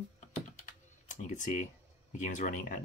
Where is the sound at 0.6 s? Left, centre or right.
Left.